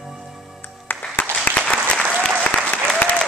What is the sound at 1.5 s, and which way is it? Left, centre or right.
Applause, left.